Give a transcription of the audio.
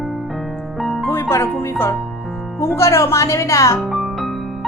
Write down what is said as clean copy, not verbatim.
ঘুমিয়ে পড়ো, ঘুমিয়ে করো, ঘুম করো, মা নেবে না।